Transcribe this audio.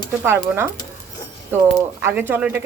করতে পারবো না। তো আগে চলো এটাকে।